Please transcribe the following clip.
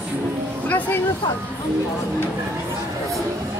Por acaso é engraçado.